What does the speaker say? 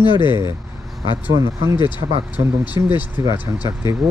3열에 아트원 황제 차박 전동 침대 시트가 장착되고.